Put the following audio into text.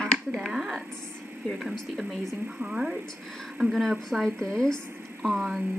After that, here comes the amazing part. I'm gonna apply this on